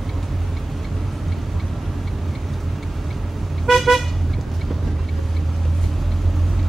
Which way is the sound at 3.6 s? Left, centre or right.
Centre.